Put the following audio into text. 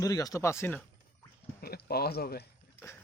সুন্দরী গাছ তো পাচ্ছি না। পাওয়া যাবে।